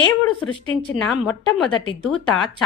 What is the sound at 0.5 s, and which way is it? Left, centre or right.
Speech, left.